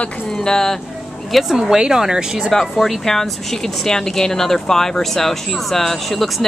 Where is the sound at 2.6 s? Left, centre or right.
Centre.